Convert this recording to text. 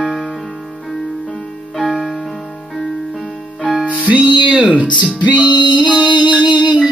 For you to be.